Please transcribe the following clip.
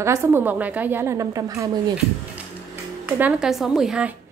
Cây số 11 này có giá là 520.000. Tiếp đến là cây số 12.